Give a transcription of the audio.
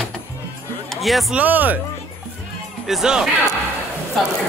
Yes, Lord. It's up.